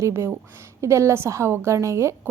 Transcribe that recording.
ಕರಿಬೇವು ಇದೆಲ್ಲ ಸಹ ಒಗ್ಗರಣೆಗೆ.